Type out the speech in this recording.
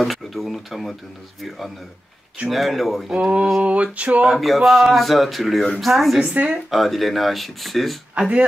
Tiyatroda unutamadığınız bir anı. Kimlerle oynadınız? Oo, çok Ben bir var. afişinizi hatırlıyorum sizin. Hangisi? Adile Naşit siz. Adile.